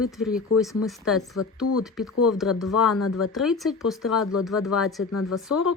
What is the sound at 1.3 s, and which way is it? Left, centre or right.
Speech, left.